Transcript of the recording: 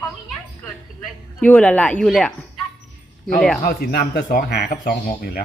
บ่มีหยังเกิดขึ้นเลย อยู่แล้วล่ะอยู่แล้ว อยู่แล้ว เฮาสินำแต่25กับ26นี่แหล้ว